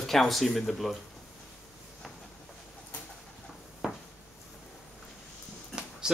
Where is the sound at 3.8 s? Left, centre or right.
Centre.